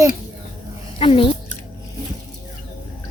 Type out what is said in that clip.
আমি।